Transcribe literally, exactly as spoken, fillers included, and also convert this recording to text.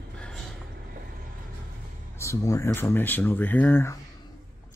Some more information over here.